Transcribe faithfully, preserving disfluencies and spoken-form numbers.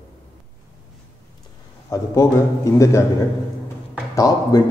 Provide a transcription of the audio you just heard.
அது போக இந்த cabinet top.